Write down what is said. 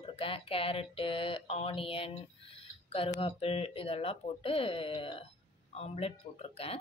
போட்டிருக்கேன். Carrot, onion, கருவேப்பில் இதெல்லாம் போட்டு ஆம்லெட் போட்டிருக்கேன்.